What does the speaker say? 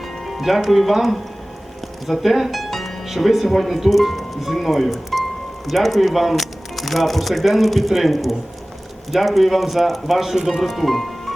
Дякую вам за те, що ви сьогодні тут зі мною. Дякую вам за повсякденну підтримку. Дякую вам за вашу доброту.